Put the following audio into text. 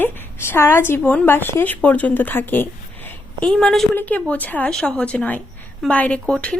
সারা জীবন বা শেষ পর্যন্ত থাকে। এই মানুষগুলিকে বোঝা সহজ নয়। বাইরে কঠিন।